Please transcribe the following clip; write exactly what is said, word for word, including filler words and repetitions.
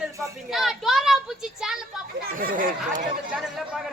பாப்பீங்க? நான் Dora Bujji channel பாப்பேன். அந்த சேனல்ல.